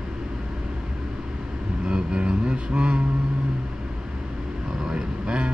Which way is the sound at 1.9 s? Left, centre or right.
Right.